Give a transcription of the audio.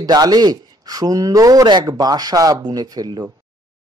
ডালে সুন্দর এক বাসা বুনে ফেলল।